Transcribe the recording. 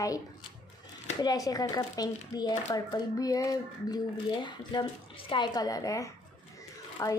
फिर ऐसे कर कर पिंक भी है, पर्पल भी है, ब्लू भी है, मतलब स्काई कलर है। और।